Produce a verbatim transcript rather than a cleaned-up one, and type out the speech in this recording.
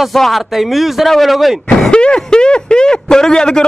Soo hartay miyuusan awal ogeyn?